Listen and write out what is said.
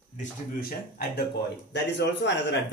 distribution at the coil. That is also another